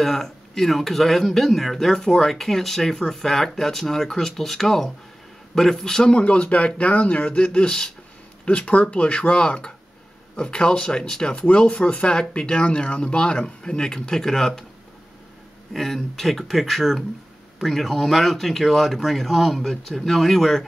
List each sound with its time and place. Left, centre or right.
0.0 s speech: centre
6.1 s speech: left; by 14.6 s centre
15.7 s speech: centre